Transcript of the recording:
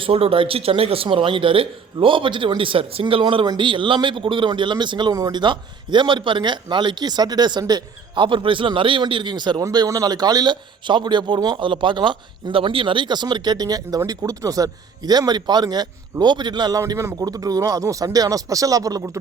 Sold out ஆயிடுச்சு. Chennai customer வாங்கிட்டாரு. Low budget வண்டி sir, single owner வண்டி. எல்லாமே இப்போ கொடுக்குற வண்டி எல்லாமே சிங்கிள் ஓனர் வண்டி தான். இதே மாதிரி பாருங்கள், நாளைக்கு Saturday Sunday offer ப்ரைஸில் நிறைய வண்டி இருக்குங்க sir. One by ஒன்று நாளைக்கு காலையில் ஷாப் வீடியோ போடுவோம், அதில் பார்க்கலாம். இந்த வண்டியை நிறைய கஸ்டமர் கேட்டிங்க, இந்த வண்டி கொடுத்துட்டோம் சார். இதே மாதிரி பாருங்கள், லோ பட்ஜெட்லாம் எல்லா வண்டியுமே நம்ம கொடுத்துட்டு இருக்கிறோம். அதுவும் சண்டே ஆனால் ஸ்பெஷல் ஆஃபரில் கொடுத்துட்டு.